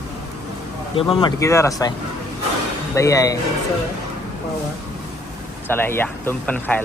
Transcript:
हे पण मटकीचा रस्सा आहे, दही आहे. चला या तुम्ही पण खायला.